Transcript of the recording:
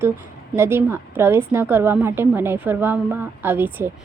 નદીમાં પ્રવેશ ન કરવા માટે મનાઈ ફરમાવવામાં આવી છે.